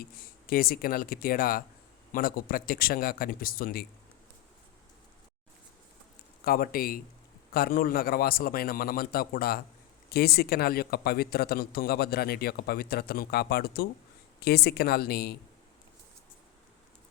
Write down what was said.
KC కెనాల్కి తేడా మనకు ప్రత్యక్షంగా కనిపిస్తుంది. కాబట్టి కర్నూలు నగరవాసులమైన మనమంతా కూడా కేసీ కెనాల్ యొక్క పవిత్రతను, తుంగభద్ర నీటి యొక్క పవిత్రతను కాపాడుతూ కేసీ కెనాల్ని.